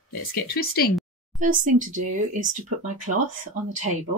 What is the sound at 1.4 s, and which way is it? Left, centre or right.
Speech, right.